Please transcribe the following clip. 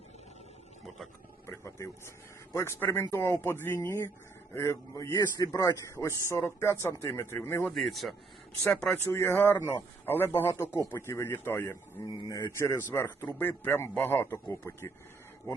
Отак прихватив. Поекспериментував по длині. Якщо брати ось 45 сантиметрів, не годиться. Все працює гарно, але багато копоті вилітає через верх труби, прям багато копоті.